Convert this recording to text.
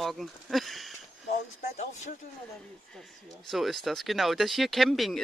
Morgen. Morgens Bett aufschütteln oder wie ist das hier? So ist das, genau. Das hier Camping.